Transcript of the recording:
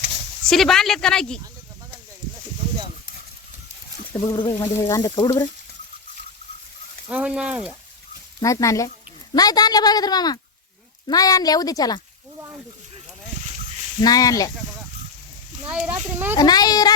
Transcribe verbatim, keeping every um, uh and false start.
शिलीप आणलेत का नाही की? बघ बरं, मध्ये आणलेत का? उड बरं. नाहीत ना आणल्या, नाहीत आणल्या. बघा तर मामा, नाही आणल्या. उद्याच्याला नाही आणल्या. नाही, रात्री. नाही.